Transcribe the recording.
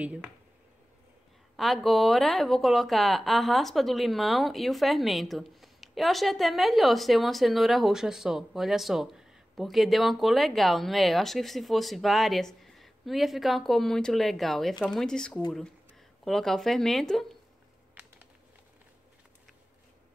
Agora eu vou colocar a raspa do limão e o fermento. Eu achei até melhor ser uma cenoura roxa só, olha só. Porque deu uma cor legal, não é? Eu acho que se fosse várias, não ia ficar uma cor muito legal, ia ficar muito escuro. Colocar o fermento.